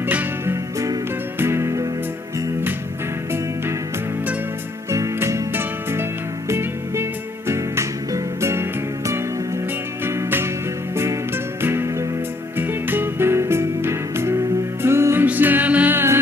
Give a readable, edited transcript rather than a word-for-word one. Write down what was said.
Whom shall I